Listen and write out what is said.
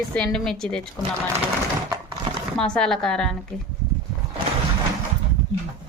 ఎండుమిర్చి తెచ్చుకున్నామండి మసాలా కారానికి.